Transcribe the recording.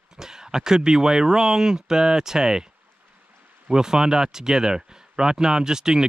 I could be way wrong, but hey, we'll find out together. Right now I'm just doing the